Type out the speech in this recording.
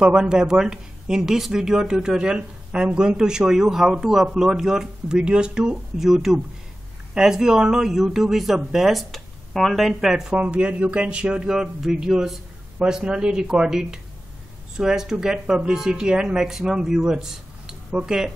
Pawan Webworld. In this video tutorial, I am going to show you how to upload your videos to YouTube. As we all know, YouTube is the best online platform where you can share your videos personally recorded so as to get publicity and maximum viewers. Okay,